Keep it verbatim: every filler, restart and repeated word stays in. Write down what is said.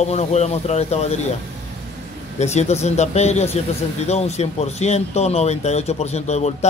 Cómo nos vuelve a mostrar esta batería. De ciento sesenta amperios, ciento sesenta y dos, un cien por ciento, noventa y ocho por ciento de voltaje.